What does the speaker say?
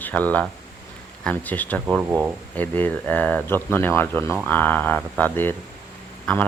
ইনশাল্লাহ আমি চেষ্টা করব এদের যত্ন নেওয়ার জন্য। আর তাদের আমার।